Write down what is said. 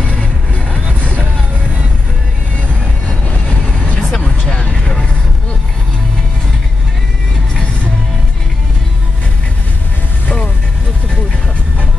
Ci siamo in centro. Oh, tutto butta.